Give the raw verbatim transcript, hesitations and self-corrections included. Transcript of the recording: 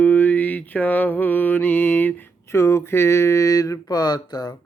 দুই চাহনির চোখের পাতা।